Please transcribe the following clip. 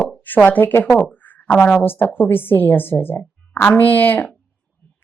শোয়া থেকে হোক, আমার অবস্থা খুবই সিরিয়াস হয়ে যায়। আমি